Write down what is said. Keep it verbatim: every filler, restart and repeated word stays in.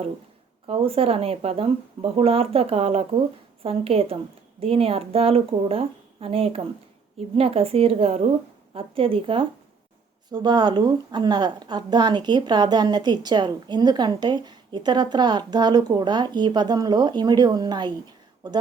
కౌసర్ అనే పదం బహుళార్ధకాలకు సంకేతం. దీని అర్థాలు కూడా అనేకం. ఇబ్నె కసీర్ గారు అత్యధిక శుభాలు అన్న అర్థానికి ప్రాధాన్యత ఇచ్చారు. ఎందుకంటే ఇతరత్రా అర్థాలు కూడా ఈ పదంలో ఇమిడి ఉన్నాయి. ఉదా.